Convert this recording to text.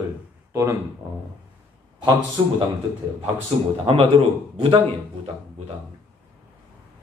또는 박수무당을 뜻해요. 박수무당. 한마디로 무당이에요. 무당, 무당.